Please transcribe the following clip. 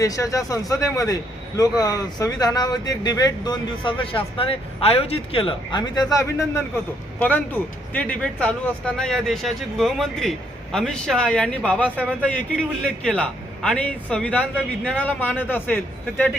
देशाच्या संसदेमध्ये संविधानावरती एक डिबेट 2 दिवसाचं शासनाने आयोजित केलं. आम्ही त्याचं अभिनंदन करतो. परंतु ते डिबेट चालू असताना या देशाचे गृहमंत्री अमित शहा यांनी बाबासाहेबांचा एकेरी उल्लेख केला आणि संविधान जर विज्ञानाला मानत असेल तर त्या ठिकाणी.